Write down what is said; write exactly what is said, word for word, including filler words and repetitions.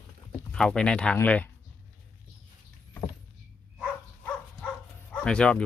เข้าไปในถังเลย ไม่ชอบอยู่